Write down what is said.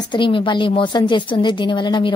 స్త్రీ మిమ్మల్ని మోసం చేస్తుంది. దీని వలన మీరు